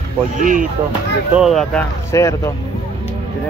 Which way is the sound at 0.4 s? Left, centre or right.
Right.